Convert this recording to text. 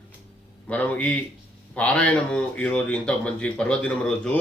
మనము ఈ పారాయణము ఈరోజు ఇంత మంచి పర్వదినం రోజు.